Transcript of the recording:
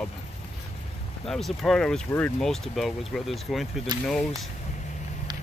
That was the part I was worried most about, was whether it's going through the nose.